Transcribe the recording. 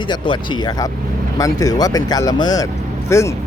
ที่จะตรวจฉี่อะครับ มันถือว่าเป็นการละเมิด ซึ่ง